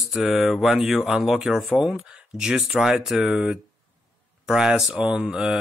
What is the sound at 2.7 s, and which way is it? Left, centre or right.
Speech, centre.